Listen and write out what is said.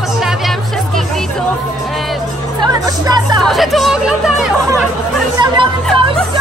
Pozdrawiam wszystkich widzów całego świata, którzy tu oglądają. Pozdrawiamy cały świat.